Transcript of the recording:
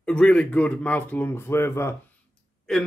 A really good mouth-to-lung flavour. In